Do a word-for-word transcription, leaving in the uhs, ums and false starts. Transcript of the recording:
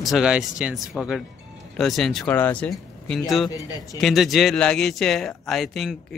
So guys, chain স্প্রকেটটাও change করা আছে, কিন্তু কিন্তু যে লাগিয়েছে, I think.